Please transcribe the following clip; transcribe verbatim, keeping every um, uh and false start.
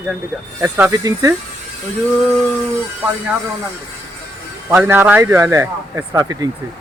രണ്ട് രൂപ. Extra fittings ഒരു പതിനാറ് രൂപ വന്നുണ്ട്. പതിനാറായിരം രൂപ അല്ലേ എക്സ്ട്രാ ഫിറ്റിങ്സ്?